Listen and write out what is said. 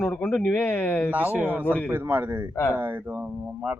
ನೋಡ್ಕೊಂಡು ನೀವೇ ನಾವು ಸ್ವಲ್ಪ ನೋಡಿದ್ರಿ. ಇದು ಮಾಡಿದೇವಿ. ಇದು.